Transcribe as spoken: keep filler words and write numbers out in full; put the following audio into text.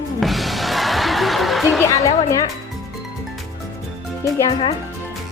กินกี่อันแล้ววันเนี้ย กินกี่อันคะ?